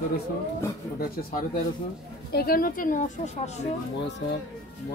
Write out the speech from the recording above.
1300, ওটা হচ্ছে 1350। এখানে হচ্ছে 900, 700। মশা।